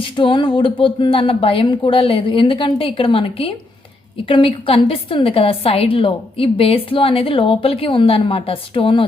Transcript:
Stone ఊడిపోతుంది అన్న భయం కూడా లేదు. ఎందుకంటే ఇక్కడ మీకు కనిపిస్తుంది కదా సైడ్లో ఈ బేస్లో అనేది లోపలికి ఉందన్నమాట స్టోన్.